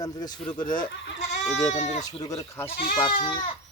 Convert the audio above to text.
এখান থেকে শুরু করে এই যে এখান থেকে শুরু করে খাসি পাঠি।